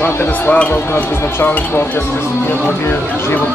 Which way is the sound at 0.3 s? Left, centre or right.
Left.